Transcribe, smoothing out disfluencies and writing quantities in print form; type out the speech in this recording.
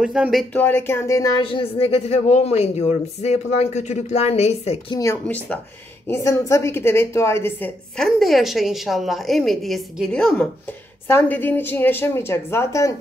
O yüzden beddua ile kendi enerjinizi negatife boğmayın diyorum. Size yapılan kötülükler neyse, kim yapmışsa, insanın tabii ki de beddua edesi, sen de yaşa inşallah emi diyesi geliyor ama sen dediğin için yaşamayacak. Zaten.